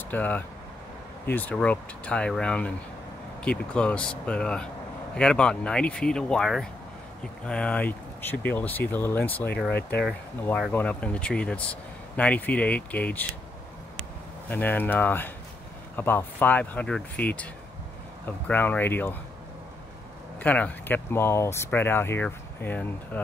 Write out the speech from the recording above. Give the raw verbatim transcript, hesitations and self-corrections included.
Uh, used a rope to tie around and keep it close, but uh, I got about ninety feet of wire. You, uh, you should be able to see the little insulator right there, and the wire going up in the tree. That's ninety feet of eight gauge, and then uh, about five hundred feet of ground radial. Kind of kept them all spread out here, and uh,